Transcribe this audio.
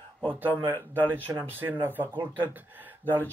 O tome da li će nam sin na fakultet, da li